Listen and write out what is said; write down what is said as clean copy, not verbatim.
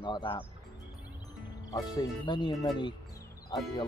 Like that. I've seen many and many at the